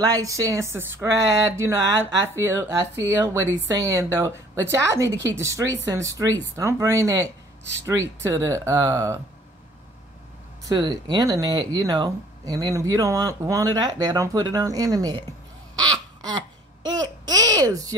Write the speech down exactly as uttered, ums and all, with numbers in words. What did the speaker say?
Like, share, and subscribe. You know, I, I feel I feel what he's saying, though. But y'all need to keep the streets in the streets. Don't bring that street to the uh to the internet, you know. And then if you don't want, want it out there, don't put it on the internet. It is.